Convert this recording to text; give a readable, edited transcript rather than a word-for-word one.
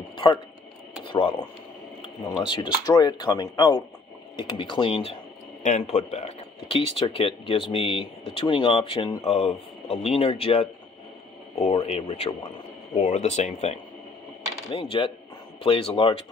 Part throttle. And unless you destroy it coming out, it can be cleaned and put back. The Kiester kit gives me the tuning option of a leaner jet or a richer one, or the same thing. The main jet plays a large